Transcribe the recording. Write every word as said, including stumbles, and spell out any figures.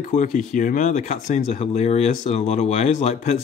Quirky humor. The cutscenes are hilarious in a lot of ways. Like Pit's